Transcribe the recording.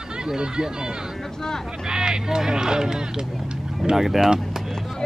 Get him, get him. Oh no, Knock it down.